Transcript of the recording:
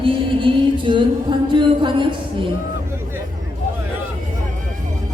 이이준 광주광역시.